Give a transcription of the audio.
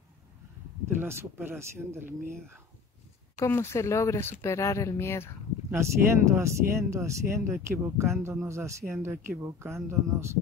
De la superación del miedo. ¿Cómo se logra superar el miedo? Haciendo, haciendo, haciendo, equivocándonos, haciendo, equivocándonos.